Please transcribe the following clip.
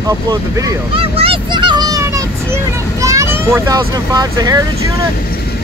Upload the video. It was a heritage unit, Daddy! 4005 is a heritage unit?